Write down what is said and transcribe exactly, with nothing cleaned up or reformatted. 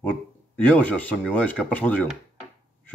Вот я вот сейчас сомневаюсь, как посмотрел.